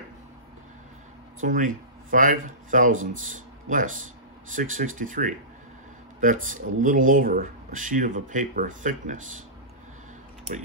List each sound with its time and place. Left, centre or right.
1.4 s speech: right